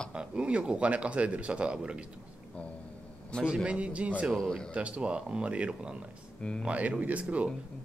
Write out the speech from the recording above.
運よくお金稼いでる人はただ油ぎってます。真面目に人生を生きた人はあんまりエロくならないです。まあエロいですけど。